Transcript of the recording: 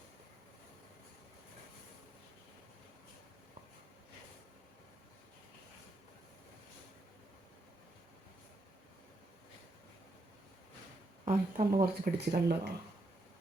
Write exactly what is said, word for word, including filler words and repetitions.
ആ, ഇപ്പം അമ്മ കുറച്ച് പഠിച്ച് കണ്ണൊക്കെ.